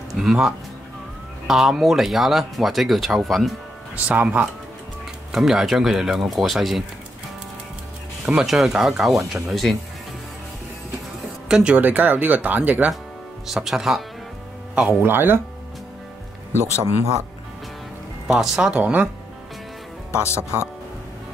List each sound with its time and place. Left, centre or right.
0.1 s speech: centre
4.1 s speech: right
5.3 s speech: centre
8.3 s speech: centre
11.4 s speech: centre
11.7 s speech: right
13.5 s speech: centre
14.9 s speech: right
18.2 s speech: centre
18.8 s speech: right
20.2 s speech: left